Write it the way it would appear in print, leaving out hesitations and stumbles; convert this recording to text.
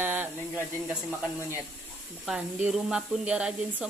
Paling rajin kasih makan monyet. Bukan, di rumah pun dia rajin.